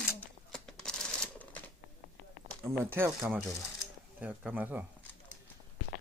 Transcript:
엄마 태약 감아줘봐. 태약 감아서.